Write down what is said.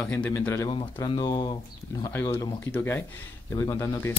Gente, mientras les voy mostrando algo de los mosquitos que hay, les voy contando que